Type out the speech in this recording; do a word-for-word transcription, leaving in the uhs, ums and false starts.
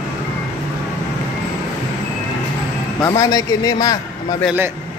Mama naik ini, Ma, sama Bele.